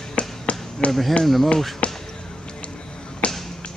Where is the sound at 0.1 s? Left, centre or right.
Left.